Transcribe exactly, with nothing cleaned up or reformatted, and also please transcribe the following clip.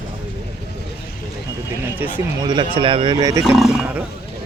మరి దీన్ని వచ్చేసి మూడు లక్షల యాభై వేలు అయితే చెప్తున్నారు.